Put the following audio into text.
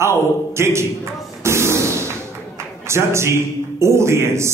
青元気。ジャッジオーディエンス。